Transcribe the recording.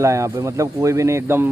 यहाँ पे, मतलब कोई भी नहीं, एकदम।